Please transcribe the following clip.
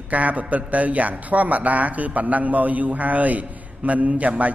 ការប្រព្រឹត្តទៅយ៉ាងធម្មតាគឺប៉ុណ្ណឹងមកយូរហើយមិនចាំបាច់។